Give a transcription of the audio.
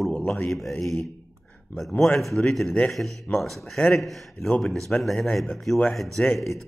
والله يبقى إيه؟ مجموع ال flow rate اللي داخل ناقص اللي خارج، اللي هو بالنسبة لنا هنا هيبقى Q 1 زائد.